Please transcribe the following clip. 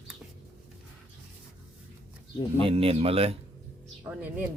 เน้นๆมาเลย เอาเน้นๆ